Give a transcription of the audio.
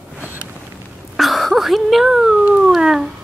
Oh no!